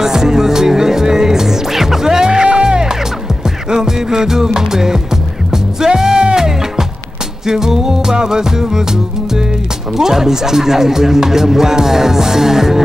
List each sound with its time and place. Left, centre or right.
0.0 s music: centre
9.9 s speech: centre